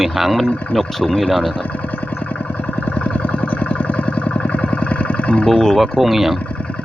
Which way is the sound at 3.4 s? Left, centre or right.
Left.